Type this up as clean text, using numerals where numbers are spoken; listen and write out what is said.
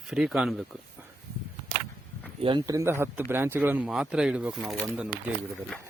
Free ಕಾಣಬೇಕು. 8ರಿಂದ 10 ಬ್ರಾಂಚ್ಗಳನ್ನು ಮಾತ್ರ ಇಡಬೇಕು ನಾವು ಒಂದು ನುಗ್ಗೆ ಗಿಡದಲ್ಲಿ.